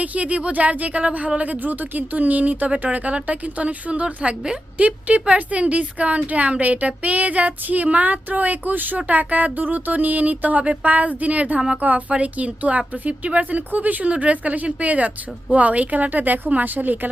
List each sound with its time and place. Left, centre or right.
0.0 s speech: right